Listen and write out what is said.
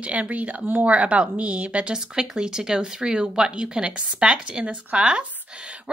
And read more about me, but just quickly to go through what you can expect in this class. We're